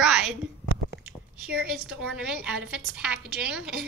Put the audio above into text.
Here is the ornament out of its packaging.